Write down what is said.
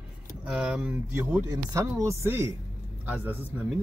Die holt in San Jose, also das ist eine